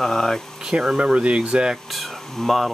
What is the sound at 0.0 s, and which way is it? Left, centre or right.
Speech, centre.